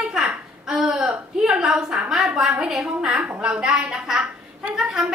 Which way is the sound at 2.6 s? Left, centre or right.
Centre.